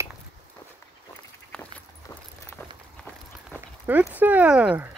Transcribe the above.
Goed zo.